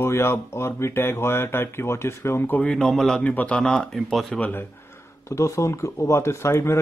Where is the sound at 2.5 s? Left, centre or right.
Centre.